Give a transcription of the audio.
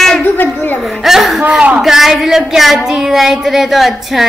कद्दू कद्दू लग रहा है। गाइस लोग क्या चीज है, इतने तो अच्छा।